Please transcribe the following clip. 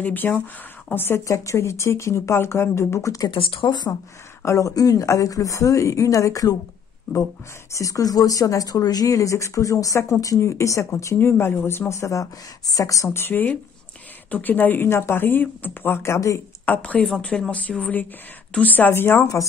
Allait bien en cette actualité qui nous parle quand même de beaucoup de catastrophes. Alors, une avec le feu et une avec l'eau. Bon, c'est ce que je vois aussi en astrologie. Les explosions, ça continue et ça continue. Malheureusement, ça va s'accentuer. Donc, il y en a une à Paris. On pourra regarder après, éventuellement, si vous voulez, d'où ça vient. Enfin,